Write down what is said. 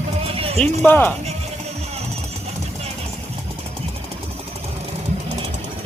ಹಿಂಗ್ ಬಾ.